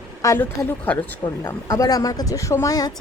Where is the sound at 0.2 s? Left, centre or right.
Left.